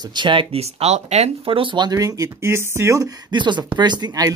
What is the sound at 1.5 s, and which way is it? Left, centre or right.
Speech, right.